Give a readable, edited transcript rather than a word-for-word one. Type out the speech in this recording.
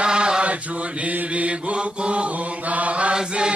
Yacu ntibigukungahaze.